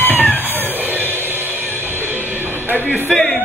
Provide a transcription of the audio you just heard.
As you see,